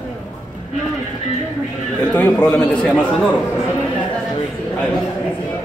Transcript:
El tuyo probablemente sea más sonoro. Ahí va.